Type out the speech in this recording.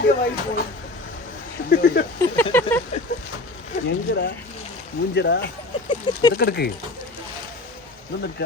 എങ്കടാ മൂഞ്ചടാ, ഇതൊക്കെ എടുക്ക്. ഇതൊന്നും.